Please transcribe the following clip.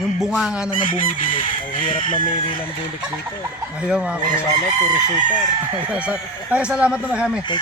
Yung bunganga na na bumibili. Ang hirap mamili ng bulik dito. Ayun mga kusa. Puro ano, puro super. Pare, salamat na marami.